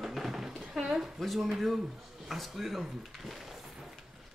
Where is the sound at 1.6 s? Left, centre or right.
Centre.